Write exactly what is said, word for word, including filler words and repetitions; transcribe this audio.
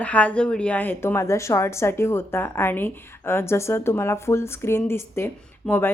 हा जो व्हिडिओ आहे तो माझा शॉर्टसाठी होता आणि जसं तुम्हाला फुल स्क्रीन दिसते मोबाईल.